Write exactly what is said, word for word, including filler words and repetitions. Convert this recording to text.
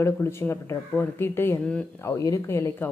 குளிச்சிங்க அப்படின்றப்போ அந்த தீட்டு என் எருக்க இலைக்கு.